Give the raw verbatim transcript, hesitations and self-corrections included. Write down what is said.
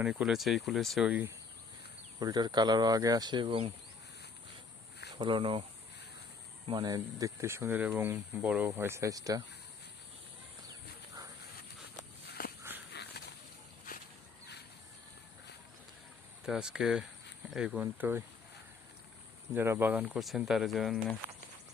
কুলেছে, এই কুলেছে, ওই ফুলটার কালারও আগে আসে এবং ফলনও মানে দেখতে সুন্দর এবং বড় হয় সাইজটা। তো আজকে এই পর্যন্তই। যারা বাগান করছেন তাদের জন্য।